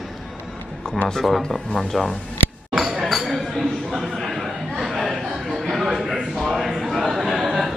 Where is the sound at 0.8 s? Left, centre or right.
Centre.